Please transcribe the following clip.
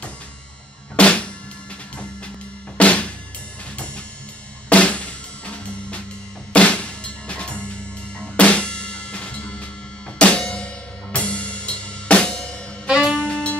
(no speech)